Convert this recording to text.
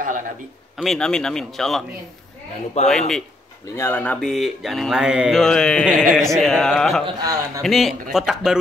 Ala Nabi. Amin, amin, amin. Insyaallah. Jangan lupa. Doain, Bi. Belinya ala Nabi, jangan yang lain. Doi, siap. Ini kotak baru.